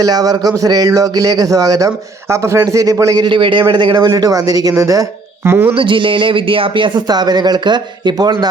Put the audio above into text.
എല്ലാവർക്കും ശ്രീ വ്ലോഗിലേക്ക് സ്വാഗതം. അപ്പോൾ ഫ്രണ്ട്സ്, ഇനിയിപ്പോൾ ഇങ്ങനെ ഒരു വീഡിയോ വേണ്ടി നിങ്ങളുടെ മുന്നിലോട്ട് വന്നിരിക്കുന്നത് 3 ജില്ലയിലെ വിദ്യാഭ്യാസ സ്ഥാപനങ്ങൾക്ക് ഇപ്പോൾ.